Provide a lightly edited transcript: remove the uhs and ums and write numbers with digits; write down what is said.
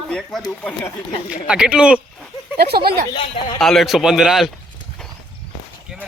આ કેટલું? 115. હાલો, 115 હાલ.